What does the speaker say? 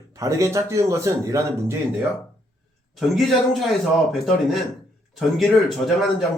바르게 짝지은 것은 이라는 문제인데요. 전기자동차에서 배터리는 전기를 저장하는